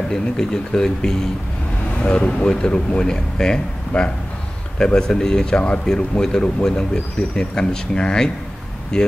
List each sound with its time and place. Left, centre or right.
0.1 s speech: centre
1.9 s speech: left